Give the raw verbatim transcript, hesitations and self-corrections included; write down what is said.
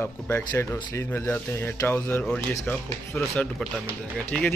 आपको back side और sleeve मिल जाते हैं, ट्राउज़र, और ये इसका खूबसूरत सा दुपट्टा मिल जाएगा, ठीक है जी।